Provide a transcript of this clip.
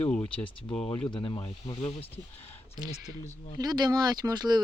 Участь, бо люди не мають можливості самі стерилізувати. Люди мають можливість.